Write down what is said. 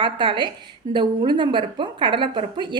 பார்த்தாலே இந்த உளுந்தம்பருப்பும் கடலைப்பருப்பும்.